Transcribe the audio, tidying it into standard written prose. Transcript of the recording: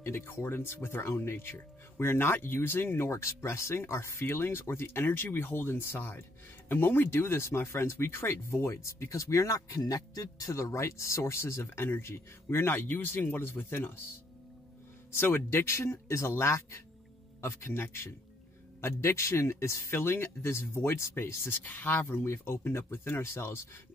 In accordance with our own nature. We are not using nor expressing our feelings or the energy we hold inside. And when we do this, my friends, we create voids because we are not connected to the right sources of energy. We are not using what is within us. So addiction is a lack of connection. Addiction is filling this void space, this cavern we have opened up within ourselves.